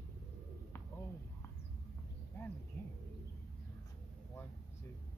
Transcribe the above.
Oh my. And again. 1, 2.